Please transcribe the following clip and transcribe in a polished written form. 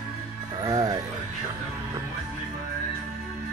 Alright.